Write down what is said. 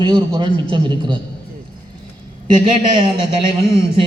ஒரு குறள் மிச்சம் இருக்கிறது. இதை கேட்ட அந்த தலைவன்.